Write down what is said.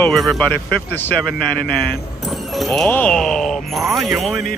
Everybody, $57.99. Oh, ma, you only need